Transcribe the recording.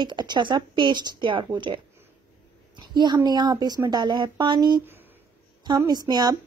एक अच्छा सा पेस्ट तैयार हो जाए। ये हमने यहाँ पे इसमें डाला है पानी। हम इसमें अब